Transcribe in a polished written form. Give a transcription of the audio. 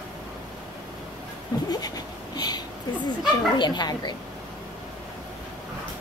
This is Julie and Hagrid.